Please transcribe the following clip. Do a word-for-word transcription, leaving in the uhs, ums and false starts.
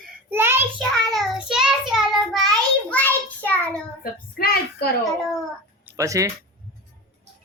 Like ચાલો, share ચાલો, ભાઈ, બાઈક ચાલો. સબસ્ક્રાઇબ કરો. ચાલો. પછી?